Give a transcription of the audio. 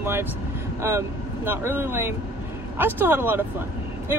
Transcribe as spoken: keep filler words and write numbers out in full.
Lives. Um, not really lame. I still had a lot of fun. It